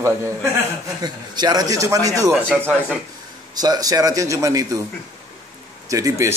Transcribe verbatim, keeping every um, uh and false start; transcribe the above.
Banyak. Syaratnya cuma itu kok, striker. Syaratnya cuma itu. Jadi besok.